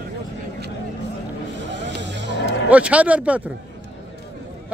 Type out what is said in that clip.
وشحال ال patron؟